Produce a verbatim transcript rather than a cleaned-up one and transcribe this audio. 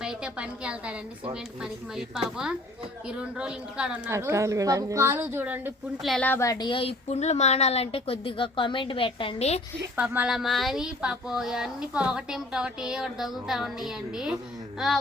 అయితే పనికి వెళ్తాడండి సిమెంట్ పనికి. మళ్ళీ పాపం ఈ రెండు రోజులు ఇంటికాడ ఉన్నాడు. పాపం కాలు చూడండి పుంట్లు ఎలా పడ్డాయో. ఈ పుండ్లు మానాలంటే కొద్దిగా కామెంట్ పెట్టండి. పాపం అలా మాని పాపం అన్ని ఒకటి ఒకటి ఒకటి తగులుతా ఉన్నాయండి. ఆ.